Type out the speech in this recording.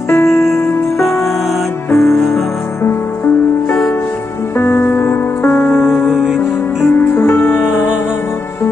Aking hanap. Loob ko'y ikaw.